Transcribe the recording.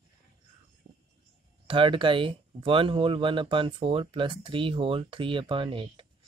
Third का A 1 whole 1/4 plus 3 whole 3/8।